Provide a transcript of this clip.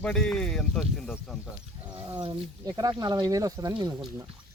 పెట్టుబడి ఎంత వచ్చిండొచ్చు అంత? ఎకరాకు 40,000 వస్తుందని నేను అనుకుంటున్నా.